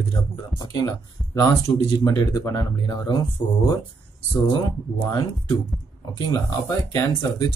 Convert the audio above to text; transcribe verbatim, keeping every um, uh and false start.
எடுத்துட்டா போதும். ஓகேங்களா? Last two digit மட்டும் எடுத்து பண்ணால் நம்மளுக்கு என்ன வரும்? Four, so one two. ஓகேங்களா? அப்போ கேன்சல் ஆகுது.